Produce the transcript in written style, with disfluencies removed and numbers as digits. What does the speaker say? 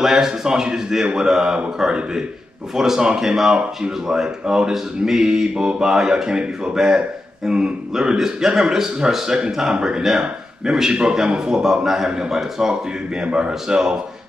The song she just did with Cardi B. Before the song came out, she was like, "Oh, this is me, blah, blah, blah, y'all can't make me feel bad." And literally, this, y'all remember, this is her second time breaking down. Remember, she broke down before about not having nobody to talk to, being by herself.